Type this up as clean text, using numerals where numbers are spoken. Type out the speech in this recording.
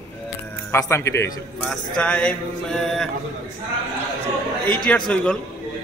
First time কেতিয়া আহিছিল? First time 8 years হৈ গ'ল।